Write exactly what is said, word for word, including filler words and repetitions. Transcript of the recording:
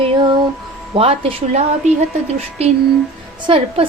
वातशूलाभिहतदृष्टीन् सर्प.